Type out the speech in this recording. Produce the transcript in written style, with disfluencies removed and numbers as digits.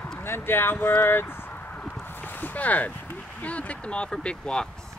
And then downwards. Good. Now take them all for big walks.